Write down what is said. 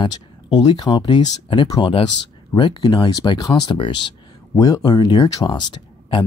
Only companies and products recognized by customers will earn their trust and